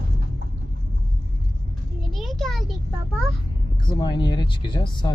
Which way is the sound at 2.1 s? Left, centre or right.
Centre.